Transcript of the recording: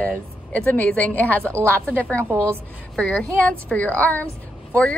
It's amazing. It has lots of different holes for your hands, for your arms, for your